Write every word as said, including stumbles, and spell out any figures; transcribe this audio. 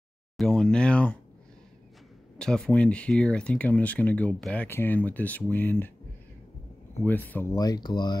Going now. Tough wind here. I think I'm just gonna go backhand with this wind with the light glide.